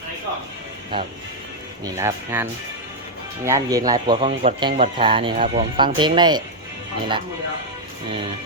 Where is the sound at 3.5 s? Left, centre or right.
Centre.